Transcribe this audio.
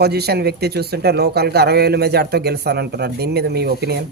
Opposition వ్యక్తి చూస్తుంటే లోకల్గా 60,000 మెజార్టీతో గెలుస్తానంటున్నారు. దీని మీద మీ ఒపీనియన్?